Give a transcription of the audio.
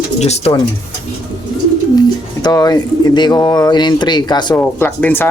Juston. Ito, hindi ko in-entry kaso clock din sa.